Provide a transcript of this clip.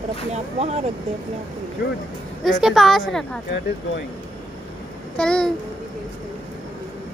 अपने आप वहाँ रख दे, अपने आप। उसके पास रखा था। Cat is going. चल।